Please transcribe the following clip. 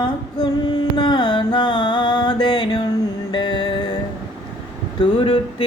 കാക്കുന്ന നാഥനുണ്ട്. തുരുത്തി.